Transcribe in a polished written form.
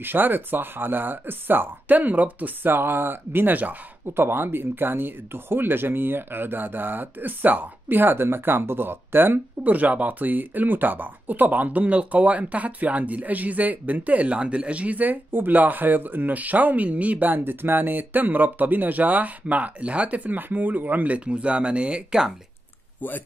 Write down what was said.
إشارة صح على الساعة. تم ربط الساعة بنجاح، وطبعا بإمكاني الدخول لجميع إعدادات الساعة. بهذا المكان بضغط تم وبرجع بعطيه المتابعة. وطبعا ضمن القوائم تحت في عندي الأجهزة، بنتقل لعند الأجهزة وبلاحظ إنه الشاومي المي باند 8 تم ربطه بنجاح مع الهاتف المحمول وعملت مزامنة كاملة.